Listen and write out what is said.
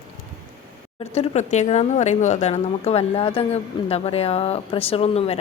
ഇവിടുത്തെ ഒരു പ്രത്യേകത എന്ന് പറയുന്നത് അതാണ്. നമുക്ക് വല്ലാതെ അങ്ങ് എന്താ പറയുക, പ്രഷറൊന്നും വരാൻ.